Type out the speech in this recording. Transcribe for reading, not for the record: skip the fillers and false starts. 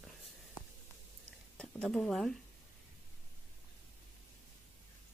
Так, добываем.